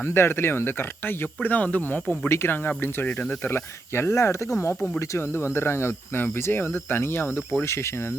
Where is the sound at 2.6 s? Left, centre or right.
Left.